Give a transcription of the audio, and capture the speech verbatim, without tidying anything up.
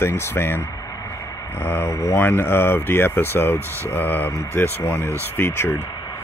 Things fan, uh, one of the episodes, um, this one is featured.